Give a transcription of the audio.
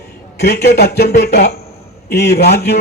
Cricket Achampet ఈ రాజీవ్.